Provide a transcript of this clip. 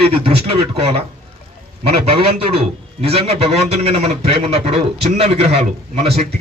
ఇది దృష్టిలో పెట్టుకోవాలా. మన భగవంతుడు నిజంగా భగవంతుని మీద మనకు ప్రేమ ఉన్నప్పుడు చిన్న విగ్రహాలు మన శక్తికి.